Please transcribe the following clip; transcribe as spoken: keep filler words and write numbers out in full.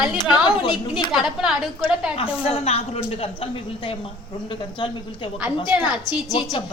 మళ్ళీ రావు, నీ నీ గడపలో అడుగు కూడా పెట్టము. అసలు నాకు రెండు కంచాలు మిగులుతాయమ్మా, రెండు కంచాలు మిగులుతాయి. ఒక అంతేనా? బస్తా, చీ, చీ, చీ. ఒక్క.